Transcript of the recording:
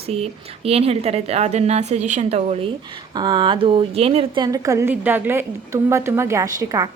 ಏನು ಹೇಳ್ತಾರೆ ಅದನ್ನು ಸಜೆಷನ್ ತೊಗೊಳ್ಳಿ. ಅದು ಏನಿರುತ್ತೆ ಅಂದರೆ, ಕಲ್ಲಿದ್ದಾಗಲೇ ತುಂಬ ತುಂಬ ಗ್ಯಾಸ್ಟ್ರಿಕ್.